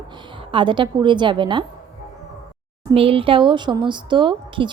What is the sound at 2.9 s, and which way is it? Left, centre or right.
A woman's voice, right.